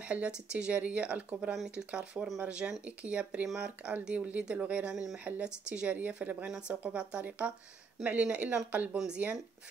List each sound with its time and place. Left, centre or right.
0.0 s speech: centre
1.5 s speech: centre
1.9 s speech: centre
4.9 s speech: centre
5.2 s speech: centre
8.9 s speech: centre